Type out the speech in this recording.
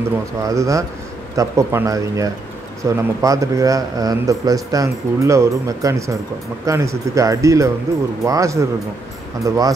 வந்துடுவோம். ஸோ அதுதான் தப்பை பண்ணாதீங்க. ஸோ நம்ம பார்த்துட்டு இருக்கிற அந்த ஃப்ளஷ் டேங்க் உள்ளே ஒரு மெக்கானிசம் இருக்கும். மெக்கானிசத்துக்கு அடியில் வந்து ஒரு வாஷர் இருக்கும். அந்த.